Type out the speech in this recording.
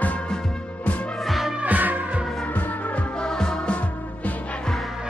Santa Claus muy pronto llegará.